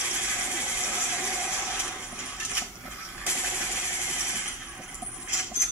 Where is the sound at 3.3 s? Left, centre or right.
Centre.